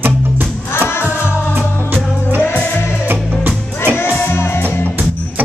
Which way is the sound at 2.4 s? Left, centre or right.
Left.